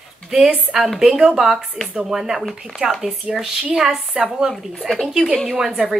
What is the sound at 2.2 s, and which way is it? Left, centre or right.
Speech, centre.